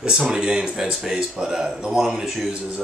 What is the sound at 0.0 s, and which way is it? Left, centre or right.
Speech, centre.